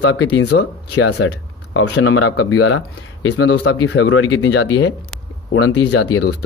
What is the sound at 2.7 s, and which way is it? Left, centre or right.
Speech, left.